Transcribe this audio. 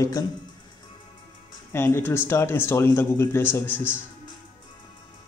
Icon, and it will start installing the Google Play services.